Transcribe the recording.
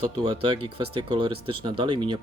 Statuetek i kwestie kolorystyczne dalej mi nie